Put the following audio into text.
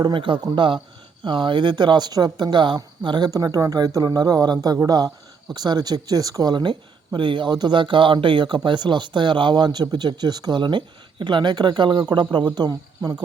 కాకుండా ఏదైతే రాష్ట్ర వ్యాప్తంగా అర్హత ఉన్నటువంటి రైతులు ఉన్నారో వారంతా కూడా ఒకసారి చెక్ చేసుకోవాలని, మరి అవుతుందా అంటే ఈ యొక్క పైసలు వస్తాయా రావా అని చెప్పి చెక్ చేసుకోవాలని, ఇట్లా అనేక రకాలుగా కూడా ప్రభుత్వం మనకు.